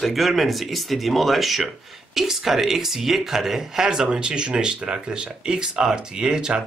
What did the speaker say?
Görmenizi istediğim olay şu. X kare eksi y kare her zaman için şuna eşittir arkadaşlar. X artı y çarpı.